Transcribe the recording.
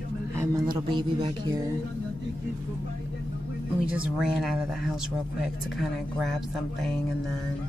I have my little baby back here. We just ran out of the house real quick to kind of grab something and then